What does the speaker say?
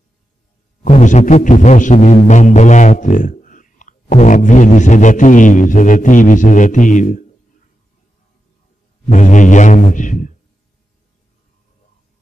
Come se tutti fossimo imbambolati con a via di sedativi, sedativi, sedativi. Ma svegliamoci.